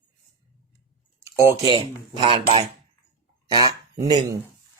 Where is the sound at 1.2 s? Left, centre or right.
Centre.